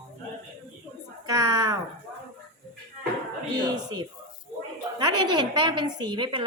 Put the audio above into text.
19 20นักเรียนจะเห็นแป้งเป็นสีไม่เป็นไร